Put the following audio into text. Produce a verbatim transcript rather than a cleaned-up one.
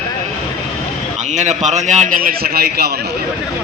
അങ്ങനെ പറഞ്ഞാൽ ഞങ്ങൾ സഹായിക്കാമെന്ന്.